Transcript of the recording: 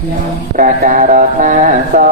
ប្រការណាស